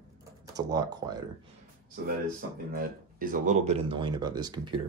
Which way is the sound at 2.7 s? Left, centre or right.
Right.